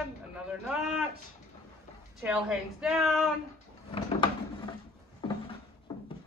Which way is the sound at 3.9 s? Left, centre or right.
Centre.